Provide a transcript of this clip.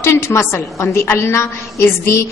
Important muscle on the ulna is the